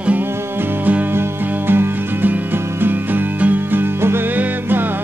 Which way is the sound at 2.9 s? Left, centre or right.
Right.